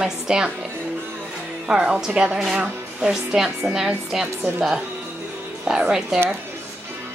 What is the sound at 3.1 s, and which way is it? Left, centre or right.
A woman's voice, centre.